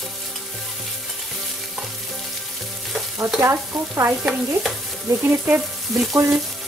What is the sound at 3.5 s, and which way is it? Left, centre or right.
Stir, right.